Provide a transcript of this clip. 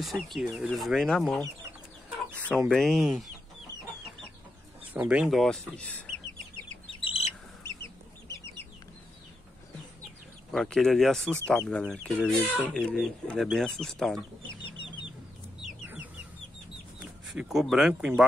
Esse aqui, ó, eles vêm na mão. São bem dóceis. Aquele ali é assustado, galera. Aquele ali ele é bem assustado. Ficou branco embaixo.